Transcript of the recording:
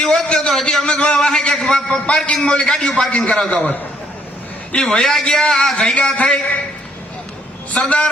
હોત ને તો હજી અમે વાહે ક્યાંક પાર્કિંગમાં ઓલી ગાડીઓ પાર્કિંગ કરાવતા હોત. એ વયા ગયા, આ જગ્યા થઈ. સરદાર.